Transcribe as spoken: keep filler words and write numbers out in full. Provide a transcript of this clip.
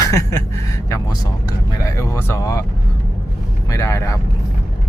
จำพศเกิดไม่ได้เออพศ ไม่ได้นะครับ